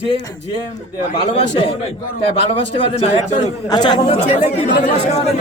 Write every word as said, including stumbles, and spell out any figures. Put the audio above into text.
যে যে ভালোবাসে তাই ভালোবাসতে পারে না। একটা আচ্ছা। একটা ছেলে কি ভালোবাসতে পারে না?